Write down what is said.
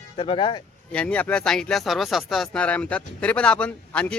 तर बघा, यांनी आपल्याला सांगितलं सर्व स्वस्त असणार आहे म्हणतात, तरी पण आपण आणखी.